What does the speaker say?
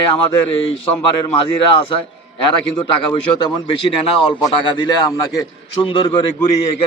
আমাদের এই সোমবারের মাঝিরা আছে, এরা কিন্তু টাকা পয়সাও তেমন বেশি নেয় না, অল্প টাকা দিলে আপনাকে সুন্দর করে ঘুরিয়ে।